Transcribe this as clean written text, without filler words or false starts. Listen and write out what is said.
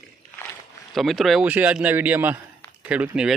તો મિત્રો, એવું છે આજના વિડીયોમાં ખેડૂતની.